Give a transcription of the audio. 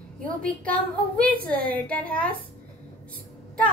You become a wizard that has